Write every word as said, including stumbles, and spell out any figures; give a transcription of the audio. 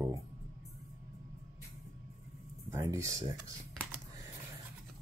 ninety-six.